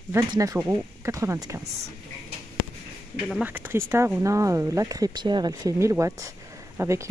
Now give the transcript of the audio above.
29,95 €. De la marque Tristar, on a la crêpière, elle fait 1000 watts avec